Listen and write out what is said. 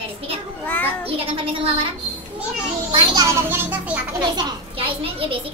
ठीक है। तो ये क्या कंफर्मेशन हुआ हमारा? पानी क्या है? क्या है इसमें? ये बेसिक।